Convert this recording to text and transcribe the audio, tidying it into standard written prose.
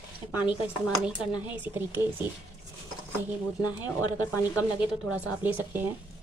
पानी का इस्तेमाल नहीं करना है, इसी तरीके इसी में ही गूँथना है। और अगर पानी कम लगे तो थोड़ा सा आप ले सकते हैं।